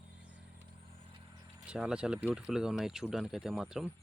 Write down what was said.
చాలా చాలా బ్యూటిఫుల్గా ఉన్నాయి చూడడానికైతే మాత్రం.